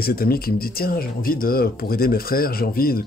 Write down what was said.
Cet ami qui me dit, tiens, j'ai envie de, pour aider mes frères, j'ai envie